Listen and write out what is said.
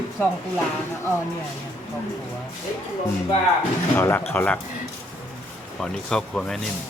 2 ตุลาค่ะอ๋อเนี่ยครอบครัว เขารักเขารัก อ๋อนี่ครอบครัวแม่นิ่ม